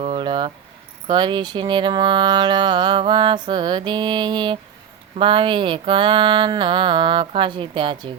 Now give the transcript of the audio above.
करीशी निर्मळ वास देही, भावे अन्न खाशी त्याची.